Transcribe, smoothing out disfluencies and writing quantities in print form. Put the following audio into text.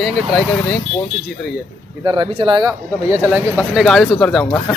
Try करके देखेंगे कौन सी जीत रही है। इधर रवि चलाएगा, उधर भैया चलाएंगे, बस मैं गाड़ी से उतर जाऊंगा।